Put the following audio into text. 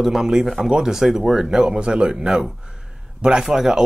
Them I'm leaving, I'm going to say the word no. I'm going to say, look, no. But I feel like I owe